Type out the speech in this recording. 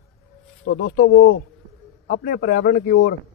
तो दोस्तों वो अपने पर्यावरण की ओर।